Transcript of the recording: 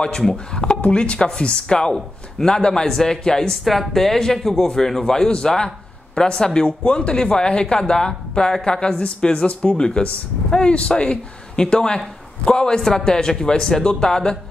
Ótimo. A política fiscal nada mais é que a estratégia que o governo vai usar para saber o quanto ele vai arrecadar para arcar com as despesas públicas. É isso aí. Então qual a estratégia que vai ser adotada?